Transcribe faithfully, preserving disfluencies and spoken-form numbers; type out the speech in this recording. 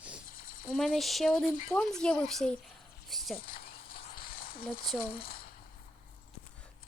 У мене ще один план з'явився, і все. Для цього.